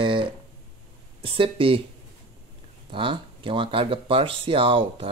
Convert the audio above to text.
CP, tá? Que é uma carga parcial, tá?